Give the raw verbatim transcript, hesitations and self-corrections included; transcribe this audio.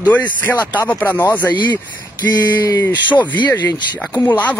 Relatavam para nós aí que chovia, gente, acumulava.